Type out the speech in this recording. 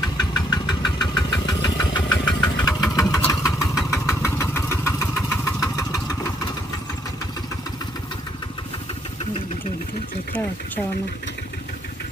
Thì chỉ cho nó.